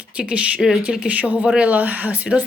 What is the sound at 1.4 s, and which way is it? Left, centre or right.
Speech, right.